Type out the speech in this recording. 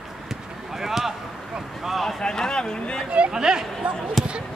Sercan abi önündeyim. Hadi.